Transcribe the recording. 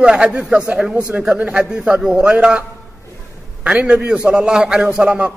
Waa xadiidka saxiix Muslimka min xadiidi Abi Hurayra can inabiyi sala allahu calayh wasalam.